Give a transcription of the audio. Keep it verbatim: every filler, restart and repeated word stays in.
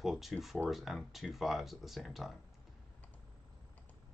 Pull two fours and two fives at the same time.